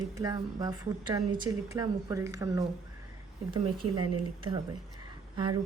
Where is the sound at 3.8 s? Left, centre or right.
Right.